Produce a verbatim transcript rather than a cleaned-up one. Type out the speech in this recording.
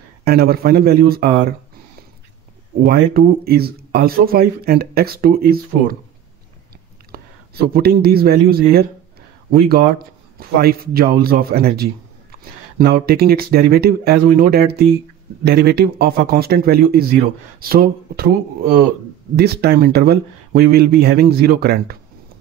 And our final values are y two is also five and x two is four. So putting these values here, we got five joules of energy. Now taking its derivative, as we know that the derivative of a constant value is zero. So through uh, this time interval, we will be having zero current.